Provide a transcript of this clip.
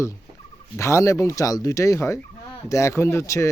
ধান এবং চাল দুইটাই হয়, কিন্তু এখন হচ্ছে।